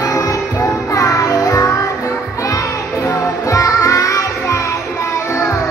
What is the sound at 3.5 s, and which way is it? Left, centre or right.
Music, left.